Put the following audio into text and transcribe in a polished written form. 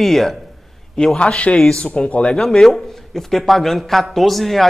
E eu rachei isso com um colega meu, eu fiquei pagando R$ 14.